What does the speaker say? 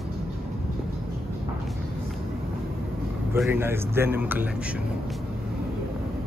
Very nice denim collection.